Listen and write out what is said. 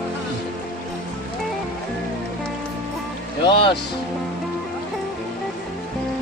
Yos.